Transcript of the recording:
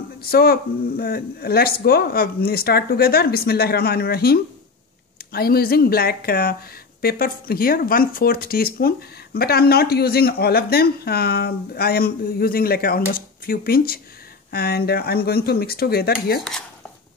So let's go start together. Bismillahirrahmanirrahim. I am using black pepper here, 1/4 teaspoon, but I'm not using all of them. I am using like almost few pinch, and I'm going to mix together here.